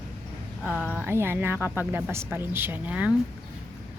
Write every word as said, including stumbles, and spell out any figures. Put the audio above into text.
Uh, ayan, nakakapaglabas pa rin siya ng